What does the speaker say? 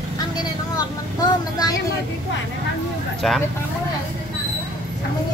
Ăn cái này nó ngọt, nó thơm, nó dai thịt. Cái quả này bao nhiêu vậy? Chám. 80.